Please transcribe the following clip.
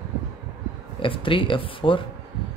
F3, F4.